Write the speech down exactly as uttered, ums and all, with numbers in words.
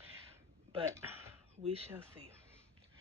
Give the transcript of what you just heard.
But we shall see.